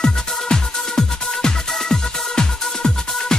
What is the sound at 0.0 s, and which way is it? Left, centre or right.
Music, centre.